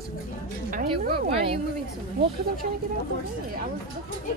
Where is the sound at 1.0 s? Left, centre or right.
Right.